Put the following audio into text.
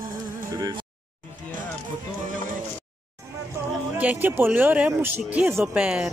Και έχει και πολύ ωραία μουσική εδώ πέρα.